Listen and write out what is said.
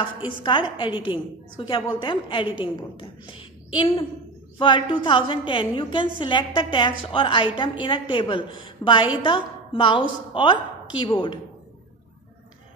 Is called editing. इसको क्या बोलते हैं हम? एडिटिंग बोलते हैं। In Word 2010 you can select the text or item in a table by the mouse or keyboard.